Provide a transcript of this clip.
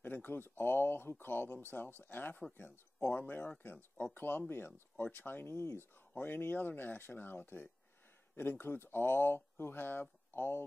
It includes all who call themselves Africans or Americans or Colombians or Chinese or any other nationality. It includes all who have all